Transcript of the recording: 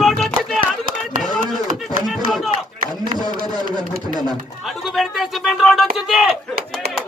రైళ్లు, పంపులు, అన్ని సౌకర్యాలు కల్పించిందన్న. అడుగు పెడితే సిమెంట్ రోడ్డు వచ్చింది.